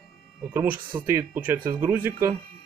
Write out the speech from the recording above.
Кормушка состоит, получается, из грузика.